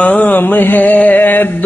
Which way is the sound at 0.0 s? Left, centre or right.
Left.